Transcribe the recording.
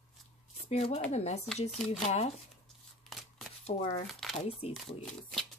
Spirit, what other messages do you have for Pisces, please?